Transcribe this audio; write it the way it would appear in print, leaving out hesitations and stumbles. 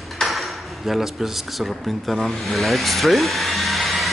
Ya las piezas que se repintaron de la X-Trail.